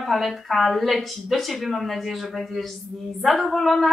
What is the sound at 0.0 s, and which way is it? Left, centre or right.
A woman's voice, centre.